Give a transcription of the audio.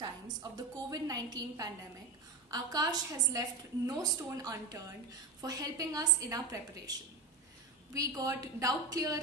Times of the COVID-19 pandemic, Aakash has left no stone unturned for helping us in our preparation. We got doubt clearing.